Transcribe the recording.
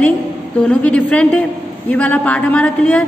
दोनों की डिफरेंट है। ये वाला पार्ट हमारा क्लियर।